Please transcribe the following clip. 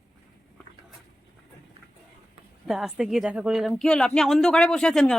তা আসতে গিয়ে দেখা করে এলাম। কি হলো, আপনি অন্ধকারে বসে আছেন কেন?